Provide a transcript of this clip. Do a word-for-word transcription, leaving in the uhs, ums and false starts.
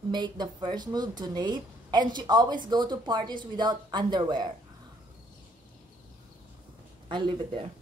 Make the first move to Nate, and she always go to parties without underwear. I leave it there.